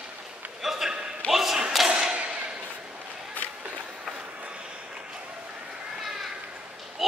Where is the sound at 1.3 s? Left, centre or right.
Centre.